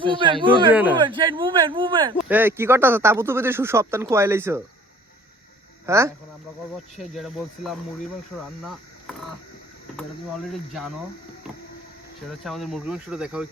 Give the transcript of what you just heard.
এই কি করতাছ? তাবু তুবি তো সপ্তান খোয়াই লাইছো। হ্যাঁ, এখন আমরা করবো হচ্ছে যেটা বলছিলাম মুরগির মাংস রান্না, যেটা তুমি অলরেডি জানো, সেটা হচ্ছে আমাদের মুরগির মাংসটা দেখাও।